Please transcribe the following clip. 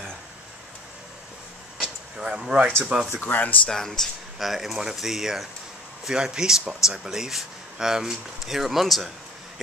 I'm right above the grandstand in one of the VIP spots, I believe, here at Monza.